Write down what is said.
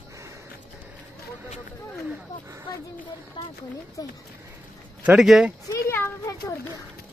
चढ़ गए। सीढ़ियां फिर छोड़ दिया।